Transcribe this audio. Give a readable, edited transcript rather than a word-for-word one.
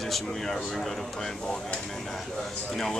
Position we are, where we can go to play in a bowl game, and you know.